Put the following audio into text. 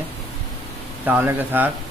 चावल के साथ।